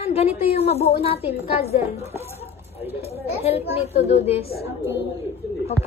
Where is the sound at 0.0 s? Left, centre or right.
Left.